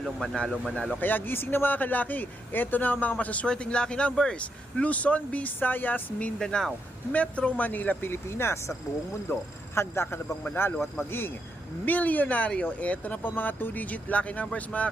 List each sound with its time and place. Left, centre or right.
0.0 s speech: centre
0.9 s a man's voice: left
11.9 s a man's voice: left